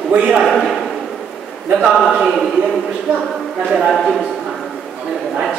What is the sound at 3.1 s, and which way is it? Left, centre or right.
Speech, centre.